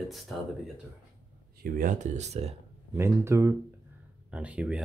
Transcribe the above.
Let's start the video tour. Here we are, this is the main door, and here we have.